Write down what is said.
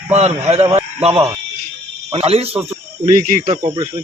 আমার ভাইরা ভাই বাবা হয়, মানে কালীর শ্বশুর। উনি কি কর্পোরেশন?